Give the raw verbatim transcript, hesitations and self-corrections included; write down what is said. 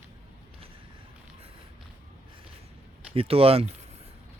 이 또한.